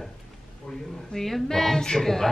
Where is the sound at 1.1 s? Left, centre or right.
Centre.